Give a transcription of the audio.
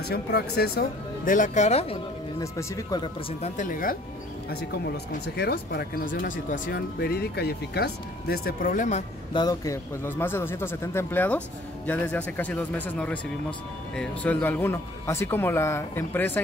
Proacceso de la cara, en específico el representante legal, así como los consejeros, para que nos dé una situación verídica y eficaz de este problema, dado que pues, los más de 270 empleados ya desde hace casi 2 meses no recibimos sueldo alguno, así como la empresa.